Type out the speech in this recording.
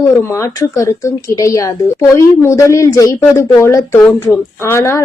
ஒரு மாற்று கருத்தும் கிடையாது. பொய் முதலில் ஜெயிப்பது போல தோன்றும். ஆனால்.